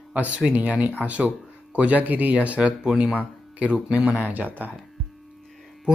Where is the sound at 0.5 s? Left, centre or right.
Right.